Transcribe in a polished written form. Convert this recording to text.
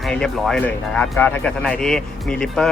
ให้เรียบร้อยเลยนะครับ ก็ถ้าเกิดท่านไหนที่มี Ripper